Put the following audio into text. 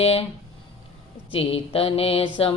ચિત્તને.